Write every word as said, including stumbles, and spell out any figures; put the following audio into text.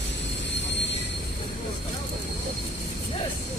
Yes.